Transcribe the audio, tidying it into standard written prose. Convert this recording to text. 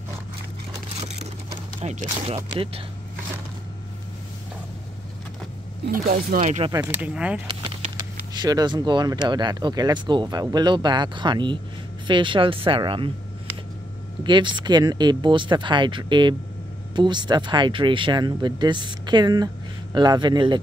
I just dropped it. You guys know I drop everything, right? Sure doesn't go on without that. Okay, let's go over. Willowbark Honey Facial Serum. Give skin a boost of hydration with this skin loving elixir.